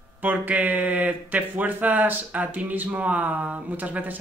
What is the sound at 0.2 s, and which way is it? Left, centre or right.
Speech, right.